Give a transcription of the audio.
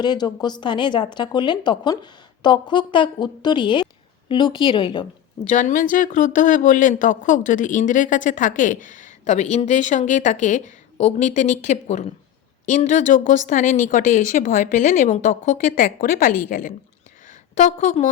যজ্ঞস্থানে যাত্রা করলেন, তখন তক্ষক তার উত্তরিয়ে লুকিয়ে রইল। জন্মেঞ্জয় ক্রুদ্ধ হয়ে বললেন, তক্ষক যদি ইন্দ্রের কাছে থাকে তবে ইন্দ্রের সঙ্গে তাকে অগ্নিতে নিক্ষেপ করুন। ইন্দ্র যজ্ঞস্থানের নিকটে এসে ভয় পেলেন এবং তক্ষককে ত্যাগ করে পালিয়ে গেলেন। তক্ষক।